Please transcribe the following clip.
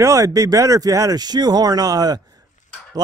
It'd be better if you had a shoehorn.